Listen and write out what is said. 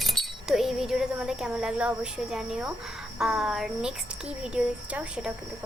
তো এই ভিডিওটা তোমাদের কেমন লাগলো অবশ্যই জানিও, আর নেক্সট কী ভিডিও দেখতে চাও সেটাও কিন্তু।